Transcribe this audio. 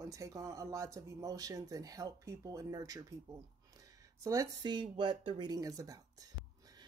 And take on a lot of emotions and help people and nurture people. So let's see what the reading is about.